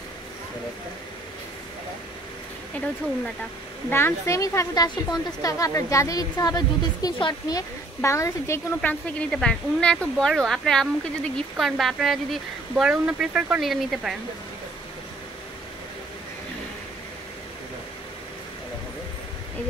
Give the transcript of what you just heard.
এটা হচ্ছে ওড়নাটা, দাম সেমই থাকবে 450 টাকা। আপনার যাদের ইচ্ছা হবে দ্রুত স্ক্রিনশট নিয়ে বাংলাদেশের যে কোনো প্রান্ত থেকে নিতে পারেন। ওড়না এত বড়, আপনার আম্মুকে যদি গিফট করেন বা আপনারা যদি বড় ওড়না প্রেফার করেন এটা নিতে পারেন। এই যে।